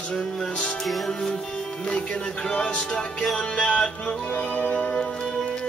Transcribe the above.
In my skin, making a crust I cannot move.